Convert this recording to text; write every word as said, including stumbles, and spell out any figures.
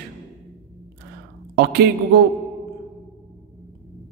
Ok, Google.